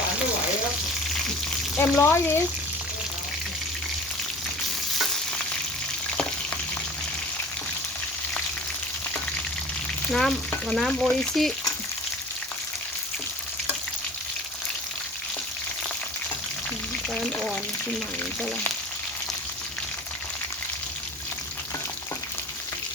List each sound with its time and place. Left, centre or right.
1.8 s speech: left
10.1 s frying: centre
17.2 s frying: centre